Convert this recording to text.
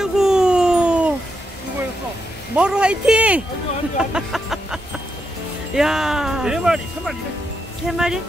아이고. 수고했어. 머루 화이팅! 아주. 야. 네 마리, 세 마리네. 세 마리?